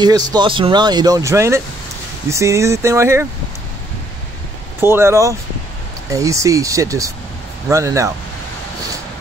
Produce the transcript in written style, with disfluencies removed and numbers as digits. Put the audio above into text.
You hear sloshing around, you don't drain it. You see this thing right here? Pull that off, and you see shit just running out.